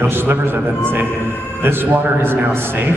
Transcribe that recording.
Slivers of it and say, this water is now safe.